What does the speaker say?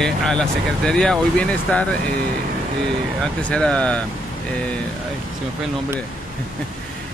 A la Secretaría Hoy Bienestar, antes era, se me fue el nombre.